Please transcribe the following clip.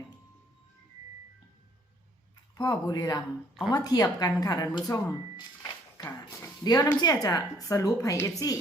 พ่อบุรีรัมย์เอามาเทียบกันค่ะท่านผู้ชม ค่ะ เดี๋ยวน้ำเชี่ยจะสรุปให้ FC.